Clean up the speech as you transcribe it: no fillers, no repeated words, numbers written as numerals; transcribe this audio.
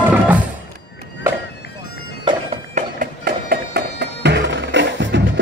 (no speech)